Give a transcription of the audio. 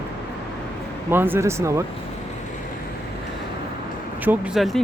Manzarasına bak. Çok güzel değil.